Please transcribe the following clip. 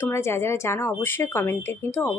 তোমরা যারা যারা জানো অবশ্যই কমেন্টে কিন্তু।